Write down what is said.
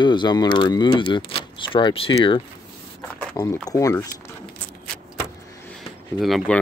Is I'm going to remove the stripes here on the corners, and then I'm going